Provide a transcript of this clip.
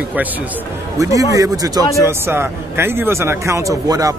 Questions. Would you be able to talk to us, sir? Can you give us an account of what happened?